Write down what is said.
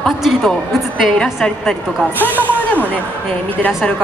バッチリと映っていらっしゃったりとか、そういうところでもね、見てらっしゃる。